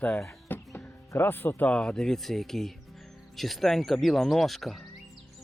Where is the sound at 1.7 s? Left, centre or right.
Centre.